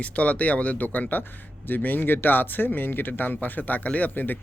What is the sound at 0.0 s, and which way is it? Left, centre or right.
Speech, left.